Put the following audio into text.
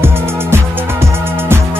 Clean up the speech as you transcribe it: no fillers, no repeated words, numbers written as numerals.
(no speech)